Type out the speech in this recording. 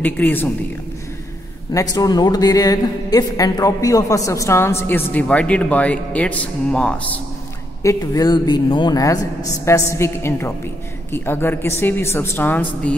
ڈیکریز ہوندی ہے۔ نیکسٹ اوہ نوٹ دے رہیا ہے، if entropy of a substance is divided by its mass, it will be known as specific entropy, کہ اگر کسے وی سبسٹینس دی